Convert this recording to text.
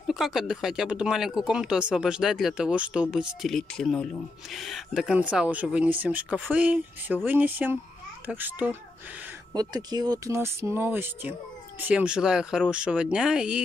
Ну как отдыхать? Я буду маленькую комнату освобождать для того, чтобы стелить линолеум. До конца уже вынесем шкафы, все вынесем. Так что вот такие вот у нас новости. Всем желаю хорошего дня и